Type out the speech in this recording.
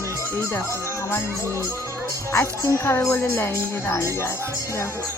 এই দেখো আমার মেয়ে আইসক্রিম খাবে বলে লাইন দিয়ে দাঁড়িয়ে আছে, দেখো।